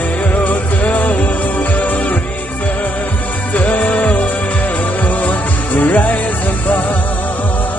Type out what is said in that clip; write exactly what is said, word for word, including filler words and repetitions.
You too will return to you. Rise above.